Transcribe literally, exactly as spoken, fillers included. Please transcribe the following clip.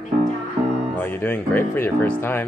Well, you're doing great for your first time.